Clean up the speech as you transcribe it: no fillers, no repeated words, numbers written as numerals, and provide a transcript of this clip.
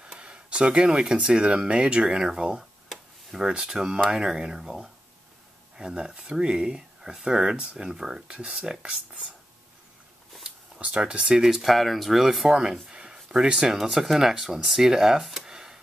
So again, we can see that a major interval inverts to a minor interval, and that 3, or thirds, invert to sixths. We'll start to see these patterns really forming pretty soon. Let's look at the next one, C to F.